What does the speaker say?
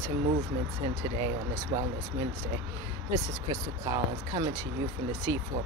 Some movements in today on this Wellness Wednesday. This is Chrystal Collins coming to you from the C4